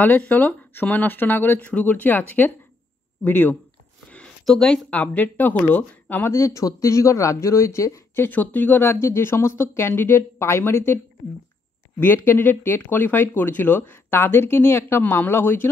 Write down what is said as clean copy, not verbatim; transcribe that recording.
তাহলে চলো সময় নষ্ট না করে শুরু করছি আজকের ভিডিও। তো গাইস, আপডেটটা হলো আমাদের যে ছত্তিশগড় রাজ্য রয়েছে, সেই ছত্তিশগড় রাজ্যে যে সমস্ত ক্যান্ডিডেট প্রাইমারিতে B Ed candidate TET qualified করেছিল তাদেরকে নিয়ে একটা মামলা হয়েছিল।